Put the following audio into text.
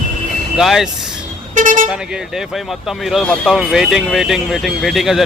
Guys, మొత్తానికి day 5 మొత్తం ఈరోజు మొత్తం waiting waiting waiting వెయిటింగ్గా.